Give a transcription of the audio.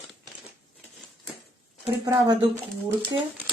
Приправа до курки.